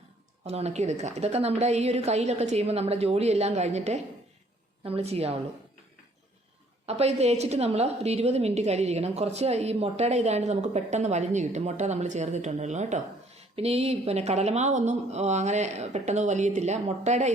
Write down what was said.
ഒന്ന് ഉണക്കിയെടുക്കുക. ഇതൊക്കെ നമ്മുടെ ഈ ഒരു കയ്യിലൊക്കെ ചെയ്യുമ്പോൾ നമ്മുടെ ജോലിയെല്ലാം കഴിഞ്ഞിട്ടേ നമ്മൾ ചെയ്യാവുള്ളൂ. അപ്പോൾ ഇത് തേച്ചിട്ട് നമ്മൾ ഒരു 20 മിനിറ്റ് കയ്യിലിരിക്കണം. കുറച്ച് ഈ മുട്ടയുടെ ഇതായിട്ട് നമുക്ക് പെട്ടെന്ന് വലിഞ്ഞ് കിട്ടും. മുട്ട നമ്മൾ ചേർത്തിട്ടുണ്ടല്ലോ കേട്ടോ. പിന്നെ ഈ കടലമാവൊന്നും അങ്ങനെ പെട്ടെന്ന് വലിയത്തില്ല. മുട്ടയുടെ.